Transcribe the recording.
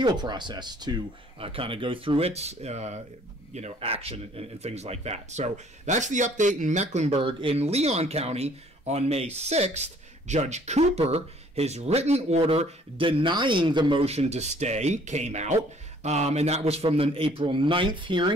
Process to kind of go through its action and things like that. So that's the update in Mecklenburg. In Leon County on May 6th, Judge Cooper, his written order denying the motion to stay came out, and that was from the April 9th hearing.